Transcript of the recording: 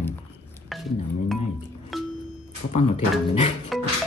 手舐めないで。パパの手舐めないで。